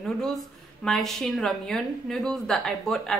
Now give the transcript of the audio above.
Noodles, my Shin Ramyun noodles that I bought at